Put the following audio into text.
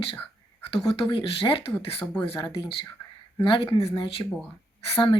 Хто готовий жертвувати собою заради інших, навіть не знаючи Бога. Саме